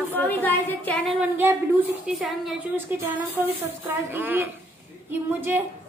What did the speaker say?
अभी गाइस एक चैनल बन गया ब्लू 67 यशु, इसके चैनल को भी सब्सक्राइब कीजिए। ये मुझे।